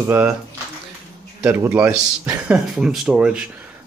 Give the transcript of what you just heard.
Of dead woodlice from storage.